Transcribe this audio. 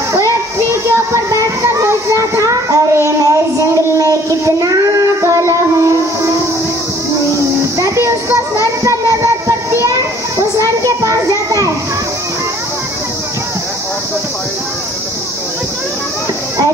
वो एक ट्री के ऊपर बैठकर सोच रहा था, अरे मैं इस जंगल में कितना काला हूँ। तभी उसको सन पर नजर पड़ती है, वो सन के पास जाता है।